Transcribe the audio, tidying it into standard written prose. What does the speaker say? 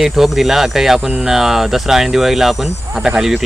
ठोक दिला, काही आपण दसरा आणि दिवाळीला आपण हाताखाली विकला.